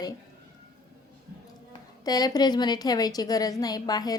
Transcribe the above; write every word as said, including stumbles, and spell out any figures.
त्याला फ्रीजमध्ये ठेवायची गरज नाही, बाहेर.